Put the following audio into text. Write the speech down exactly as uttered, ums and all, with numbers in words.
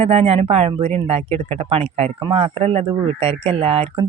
ഇതാ ഞാൻ പഴംപൊരി ഉണ്ടാക്കിയെടുക്കട്ടെ. പണിക്കാർക്ക് മാത്രമല്ല, അത് വീട്ടുകാർക്ക് എല്ലാവർക്കും.